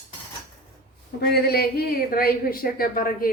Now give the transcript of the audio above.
അപ്പോൾ ഇതിലേക്ക് ഡ്രൈ ഫിഷൊക്കെ പറക്കി.